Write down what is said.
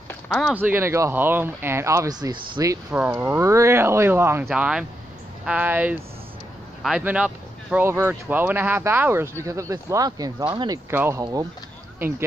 I'm obviously gonna go home and obviously sleep for a really long time, as I've been up for over 12 and a half hours because of this lock-in. So I'm gonna go home and get